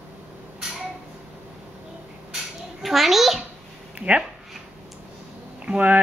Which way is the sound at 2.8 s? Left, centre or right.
Centre.